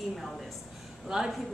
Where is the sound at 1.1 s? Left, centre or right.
Centre.